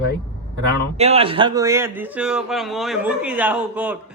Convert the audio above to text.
ભાઈ રાણો. એવા લાગુ એ દિશુ પણ મમ્મી મૂકી જાહું કોક.